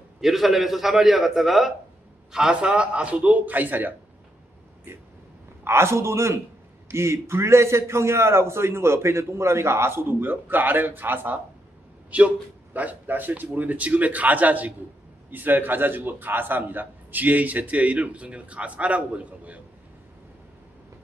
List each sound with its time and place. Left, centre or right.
0.2 s a man's voice: centre
2.3 s a man's voice: centre; by 3.9 s right
5.6 s a man's voice: right
12.1 s a man's voice: right